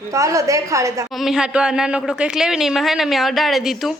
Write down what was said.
તો હાલો દેખાડે તા. મમ્મી હાટુ આ નાનકડો કંઈક લેવી ને એમાં હે ને મેં અડાડે દીધું.